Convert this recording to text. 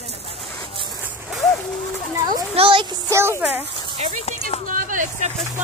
No. No, like silver. Everything is lava except for.